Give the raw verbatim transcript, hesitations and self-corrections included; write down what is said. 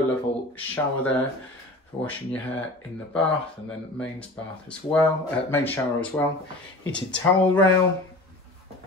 Level shower there for washing your hair in the bath, and then mains bath as well, uh, main shower as well. Heated towel rail.